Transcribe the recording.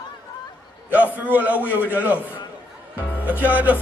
You have to roll away with your love. You can't just